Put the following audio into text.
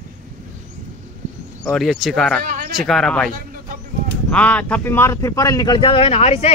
और ये चिकारा चिकारा भाई। हाँ थप्पी मार फिर पर निकल जाओ है ना हारी से।